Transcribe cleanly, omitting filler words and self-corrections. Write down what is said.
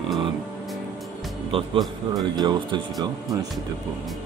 10 বছর আগে যে অবস্থা ছিল সেটা।